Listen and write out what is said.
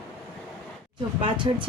જો પાછળ છે.